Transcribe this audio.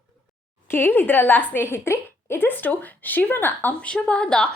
ಕೇಳಿದ್ರಲ್ಲ ಸ್ನೇಹಿತರೆ, ಇದಿಷ್ಟು ಶಿವನ ಅಂಶವಾದ.